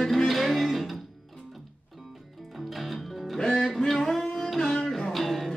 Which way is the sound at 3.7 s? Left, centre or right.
Centre.